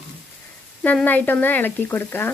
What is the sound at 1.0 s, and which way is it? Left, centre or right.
Speech, left.